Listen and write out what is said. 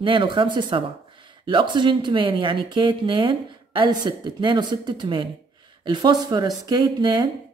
2 و5 7. الأكسجين 8، يعني K 2 L 6، 2 و6 8. الفوسفورس K 2.